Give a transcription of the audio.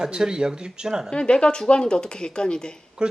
자체를 이해하기도 쉽진 않아. 그냥 내가 주관인데 어떻게 객관이 돼?